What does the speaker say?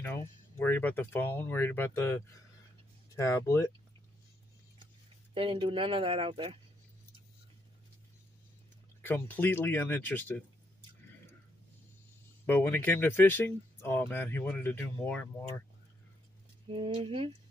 Worried about the phone, worried about the tablet. They didn't do none of that out there. Completely uninterested. But when it came to fishing, oh man, he wanted to do more and more.